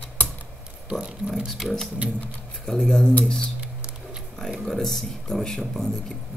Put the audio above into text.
Opa, não é Express também, fica ligado nisso. Aí agora sim, tava chapando aqui.